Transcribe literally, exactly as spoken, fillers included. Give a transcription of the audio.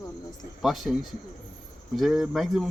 पाचशे ऐंशी म्हणजे मॅक्झिमम.